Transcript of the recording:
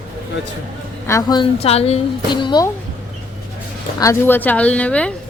আচ্ছা। এখন চাল কিনবো, আজুয়া চাল নেবে।